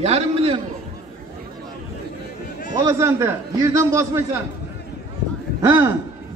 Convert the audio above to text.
Yarim million. Olasan da, yerdan bosmaysan. Ha.